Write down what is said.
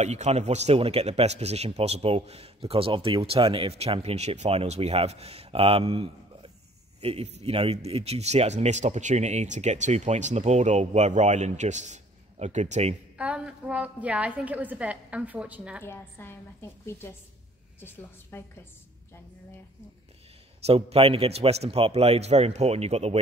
You kind of still want to get the best position possible because of the alternative championship finals we have. If you know, did you see it as a missed opportunity to get 2 points on the board, or were Ryland just a good team? Well, yeah, I think it was a bit unfortunate. Yeah, same. I think we just lost focus generally, I think. So playing against Weston Park Blades, very important you got the win.